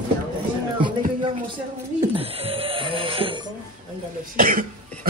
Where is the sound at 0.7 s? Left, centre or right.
Centre.